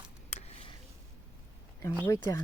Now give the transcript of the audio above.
Витягнула.